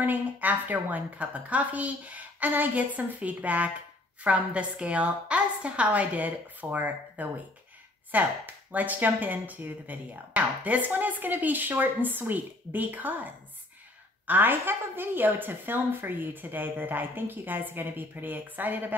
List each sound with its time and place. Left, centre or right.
0.0 s speech: right